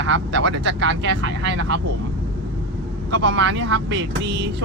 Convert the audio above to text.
ครับ แต่ว่าเดี๋ยวจัดการแก้ไขให้นะครับผม ก็ประมาณนี้ครับเบรกดี